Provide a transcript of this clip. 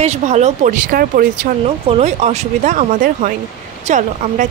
বেশ ভালো, পরিষ্কার পরিচ্ছন্ন, কোনোই অসুবিধা আমাদের হয়নি। চলো আমরা।